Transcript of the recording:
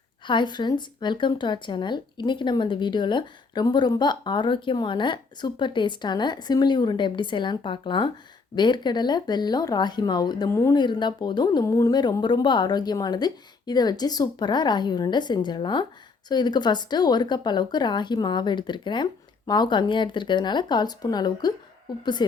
Hi friends, welcome to our channel. இன்றைக்கி நம்ம இந்த வீடியோவில் ரொம்ப ரொம்ப ஆரோக்கியமான சூப்பர் டேஸ்ட்டான சிமிலி உருண்டை எப்படி செய்யலான்னு பார்க்கலாம். வேர்க்கடலை, வெல்லம், ராகி மாவு இந்த மூணு இருந்தால் போதும். இந்த மூணுமே ரொம்ப ரொம்ப ஆரோக்கியமானது. இதை வச்சு சூப்பராக ராகி உருண்டை செஞ்சிடலாம். ஸோ இதுக்கு ஃபஸ்ட்டு ஒரு கப் அளவுக்கு ராகி மாவு எடுத்துருக்கிறேன். மாவு கம்மியாக எடுத்துருக்கிறதுனால 1/4 ஸ்பூன் அளவுக்கு உப்பு.